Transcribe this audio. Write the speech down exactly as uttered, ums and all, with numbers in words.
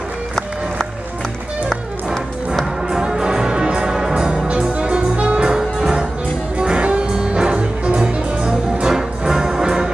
(no speech)